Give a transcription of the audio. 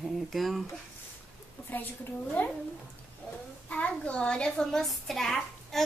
O Fred Krueger. Agora eu vou mostrar.